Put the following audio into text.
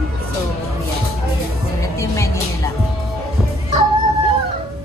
So, yeah. Ito yung menu nila.